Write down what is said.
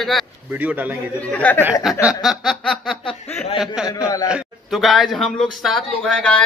Video डालेंगे जरूर। तो गाइस हम लोग 7 लोग हैं गाइस।